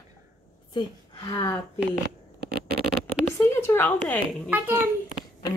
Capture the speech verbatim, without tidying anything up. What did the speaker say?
Say happy. You sing it to her all day. You Again.